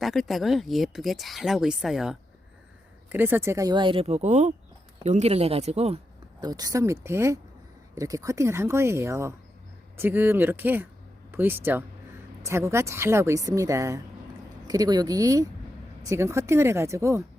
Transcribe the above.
따글따글 예쁘게 잘 나오고 있어요. 그래서 제가 이 아이를 보고 용기를 내가지고 또 추석 밑에 이렇게 커팅을 한 거예요. 지금 이렇게 보이시죠? 자구가 잘 나오고 있습니다. 그리고 여기 지금 커팅을 해가지고.